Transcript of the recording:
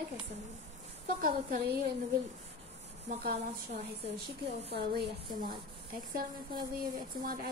كسرية. فقط التغيير انه بالمقامات شلون راح يصير الشكل، أو الفرضية احتمال أكثر من فرضية باعتماد.